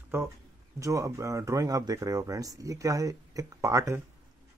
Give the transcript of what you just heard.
तो जो अब ड्राइंग आप देख रहे हो फ्रेंड्स, ये क्या है, एक पार्ट है।